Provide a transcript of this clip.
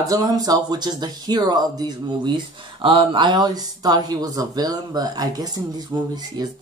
Godzilla himself, which is the hero of these movies. I always thought he was a villain, but I guess in these movies he is.